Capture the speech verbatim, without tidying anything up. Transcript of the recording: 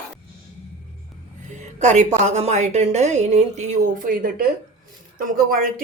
കറി പാകമായിട്ടുണ്ട്. ഇനി തീ ഓഫ് ചെയ്തിട്ട് നമുക്ക് വഴറ്റി.